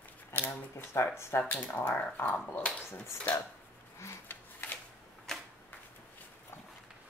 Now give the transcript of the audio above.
And then we can start stuffing our envelopes and stuff.